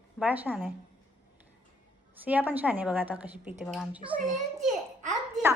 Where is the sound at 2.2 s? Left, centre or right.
Centre.